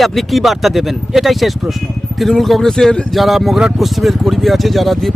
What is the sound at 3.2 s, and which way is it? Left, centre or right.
Speech, centre.